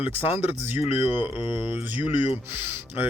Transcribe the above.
Олександр з Юлією.